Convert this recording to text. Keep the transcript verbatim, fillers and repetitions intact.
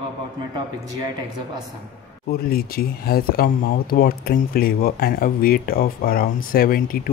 About my topic G I tags of Assam. Lychee has a mouth-watering flavor and a weight of around seventy to.